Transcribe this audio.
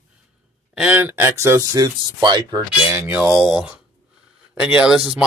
And Exosuit Spiker Daniel. And yeah, this is my